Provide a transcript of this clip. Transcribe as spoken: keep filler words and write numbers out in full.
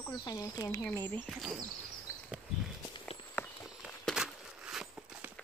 Not gonna find anything in here, maybe. I don't know.